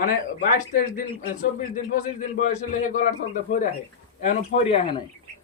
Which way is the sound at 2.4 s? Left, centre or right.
Left.